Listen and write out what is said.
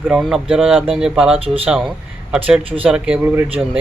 Ground observe చేద్దామని చెప్పి అలా చూసాము. అటు సైడ్ చూసారా కేబుల్ బ్రిడ్జ్ ఉంది.